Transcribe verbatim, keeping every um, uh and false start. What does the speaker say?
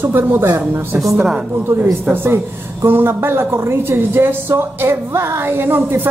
Super moderna, secondo il mio punto di vista, sì, con una bella cornice di gesso e vai e non ti fermare.